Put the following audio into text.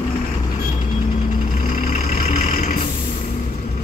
(no speech)